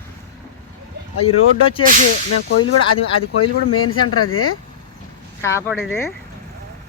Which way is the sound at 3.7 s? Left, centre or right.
Left.